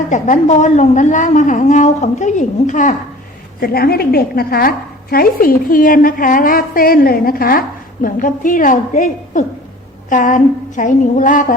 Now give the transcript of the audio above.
จากด้านบนลงด้านล่างมาหาเงาของเจ้าหญิงค่ะ เสร็จแล้วให้เด็กๆนะคะ ใช้สีเทียนนะคะ ลากเส้นเลยนะคะ เหมือนกับที่เราได้ฝึกการใช้นิ้วลากแล้ว